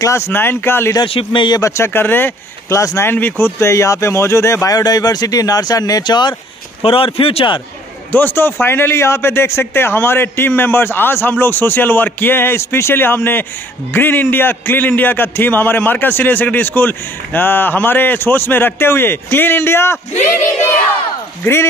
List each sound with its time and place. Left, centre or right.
0.0 s a man's voice: left
1.3 s speech: left
1.6 s a man's voice: left
2.7 s speech: left
3.1 s speech: left
7.2 s speech: left
8.1 s a man's voice: left